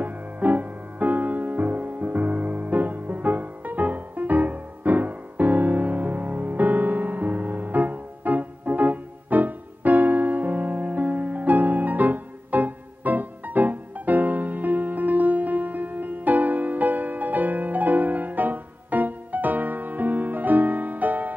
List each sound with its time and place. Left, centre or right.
0.0 s music: right